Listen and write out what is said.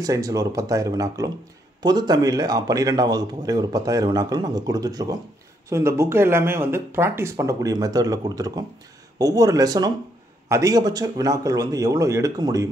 சயின்ஸில் ஒரு 10,000 வினாக்களும், பொது தமிழில் 12ஆம் வகுப்பு வரை ஒரு 10,000 வினாக்களும் நாங்கள் கொடுத்துட்ருக்கோம். ஸோ இந்த புக்கை எல்லாமே வந்து ப்ராக்டிஸ் பண்ணக்கூடிய மெத்தடில் கொடுத்துருக்கோம். ஒவ்வொரு லெசனும் அதிகபட்ச வினாக்கள் வந்து எவ்வளோ எடுக்க முடியும்.